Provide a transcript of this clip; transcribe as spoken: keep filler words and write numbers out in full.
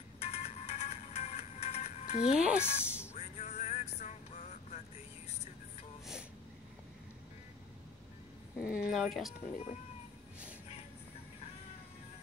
Yes. No Justin Bieber.